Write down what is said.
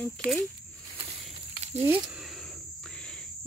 Arranquei. E